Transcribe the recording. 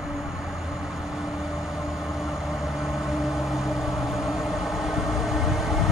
(no speech)